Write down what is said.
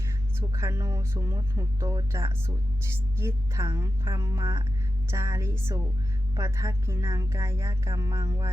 Sukhaṇo sumuhutto ca suyiṭṭhaṃ brahmacārisu. Padakkhiṇaṃ kāyakammaṃ